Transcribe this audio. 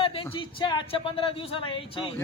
त्यांची इच्छा आहे आजच्या 15 दिवसाला यायची.